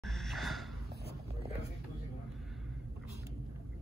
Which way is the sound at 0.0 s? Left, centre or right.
Centre.